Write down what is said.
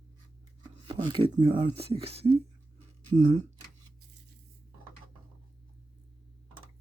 Fark etmiyor artı eksi bunların.